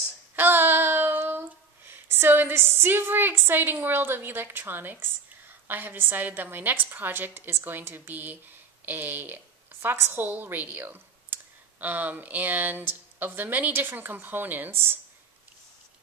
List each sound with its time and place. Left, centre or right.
0.4 s child singing: right
1.9 s a woman's voice: right